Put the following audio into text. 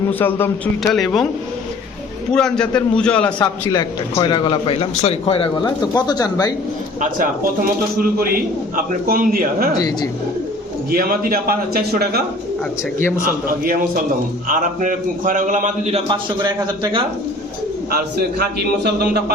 মুসালদম চুইঠাল এবং পুরান জাতের মুজাওয়ালা সাপচিলা একটা খয়রা গলা পাইলাম, সরি খয়রা গলা। তো কত চান ভাই? আচ্ছা, প্রথমত শুরু করি আপনার কম দিয়া, হ্যাঁ। জি জি। গিয়া মাটিটা 400 টাকা। আচ্ছা, গিয়া মুসালদম। গিয়া মুসালদম। আর আপনার খয়রা গলা মাটি দুইটা 500 করে 1000 টাকা। আর খাকি মুসালদমটা।